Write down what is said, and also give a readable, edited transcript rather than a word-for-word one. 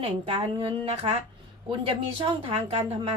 หน่งการเงินนะคะ คุณจะมีช่องทางการทำมา